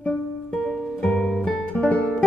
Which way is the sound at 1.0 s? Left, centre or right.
Centre.